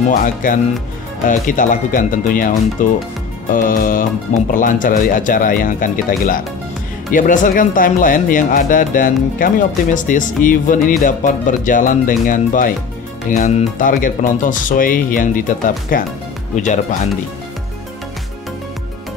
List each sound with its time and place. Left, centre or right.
0.1 s speech: left